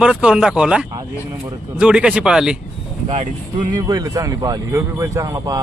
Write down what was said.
बरंच करून दाखवला. आज एक नंबर. जोडी कशी पळाली? गाडी दोन्ही बैल चांगली पाहिली, ह्यो बी बैल चांगला.